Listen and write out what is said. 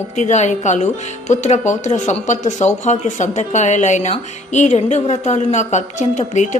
ముక్తిదాయకాలు, పుత్ర పౌత్ర సంపత్తు సౌభాగ్య సంతకాయలైన ఈ రెండు వ్రతాలు నాకు అత్యంత ప్రీతి.